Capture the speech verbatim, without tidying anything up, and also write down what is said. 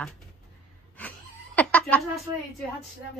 主要是他说了一句，他实在不。